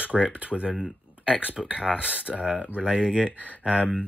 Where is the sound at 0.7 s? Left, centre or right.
Centre.